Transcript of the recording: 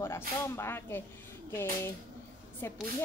Corazón, va, que se pudiera.